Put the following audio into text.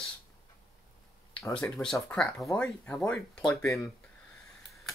I was thinking to myself, crap, have I plugged in